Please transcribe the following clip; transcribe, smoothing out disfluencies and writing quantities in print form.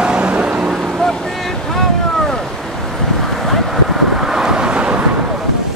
Puppy power!